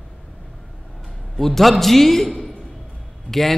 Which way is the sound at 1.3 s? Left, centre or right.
Centre.